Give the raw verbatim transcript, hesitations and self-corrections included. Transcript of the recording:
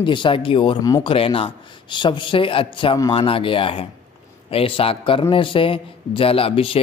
दिशा की ओर मुख रहना सबसे अच्छा माना गया है। ऐसा करने से जल अभिषेक।